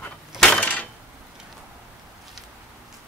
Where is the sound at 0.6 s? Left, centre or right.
Centre.